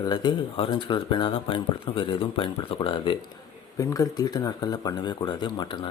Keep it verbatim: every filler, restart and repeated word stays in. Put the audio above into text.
அல்லது orange colour பேனா தான் பயன்படுத்தணும், வேறு எதுவும் பயன்படுத்தக்கூடாது. பெண்கள் தீட்டு நாட்களில் பண்ணவே கூடாது. மற்ற.